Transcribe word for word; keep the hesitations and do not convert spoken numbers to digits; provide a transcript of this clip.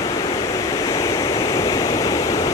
(no speech)